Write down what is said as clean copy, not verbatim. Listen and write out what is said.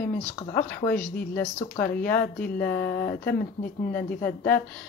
Min qeḍɛeɣ leḥwayej di السكريات, di tament-nni tennan di taddart.